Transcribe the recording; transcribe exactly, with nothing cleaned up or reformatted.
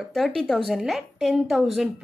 Thirty தௌசண்டில் ten thousand.